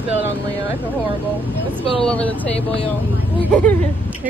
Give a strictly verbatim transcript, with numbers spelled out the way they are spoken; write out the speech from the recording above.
Spilled on Leah. I feel horrible. It spilled all over the table, y'all.